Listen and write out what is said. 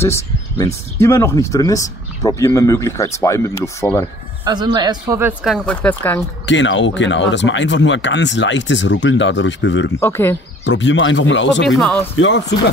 Ist. Wenn es immer noch nicht drin ist, probieren wir Möglichkeit 2 mit dem Luftfahrwerk. Also immer erst Vorwärtsgang, Rückwärtsgang. Genau, genau, dass wir einfach nur ein ganz leichtes Ruckeln dadurch bewirken. Okay. Probieren wir einfach mal aus. Probier's mal aus. Ja, super.